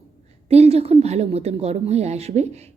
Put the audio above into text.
তেল যখন ভালো মতন গরম হয়ে আসবে,